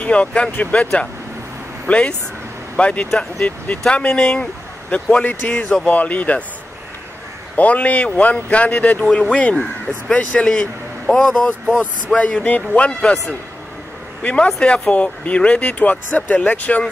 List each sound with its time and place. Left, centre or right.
0.0 s speech: left
1.9 s speech: left
4.9 s speech: left
7.5 s speech: left
11.1 s speech: centre
12.2 s speech: centre
14.2 s speech: centre